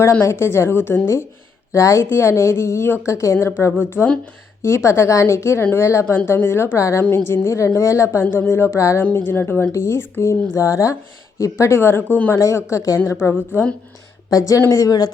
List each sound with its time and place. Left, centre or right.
0.0 s speech: left
8.2 s speech: left
9.0 s speech: left
12.4 s speech: left
14.3 s speech: left